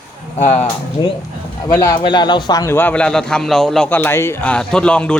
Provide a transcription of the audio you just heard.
หูเวลาเราฟังหรือว่าเวลาเราทำเราก็ไลฟ์ทดลองดู